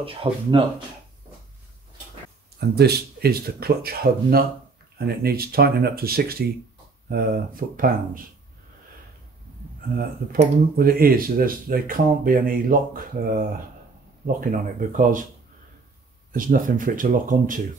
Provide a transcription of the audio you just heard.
Clutch hub nut, and this is the clutch hub nut, and it needs tightening up to 60 foot-pounds. The problem with it is that there can't be any locking on it because there's nothing for it to lock onto.